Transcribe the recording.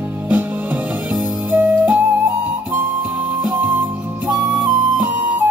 (no speech)